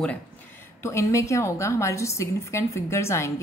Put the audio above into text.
है। तो इनमें क्या होगा, हमारे जो सिग्निफिकेंट फिगर्स आएंगे।